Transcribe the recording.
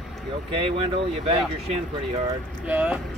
You okay, Wendell? You banged your shin pretty hard. Yeah.